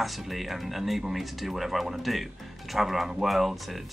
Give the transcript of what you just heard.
Massively and enable me to do whatever I want to do, to travel around the world, to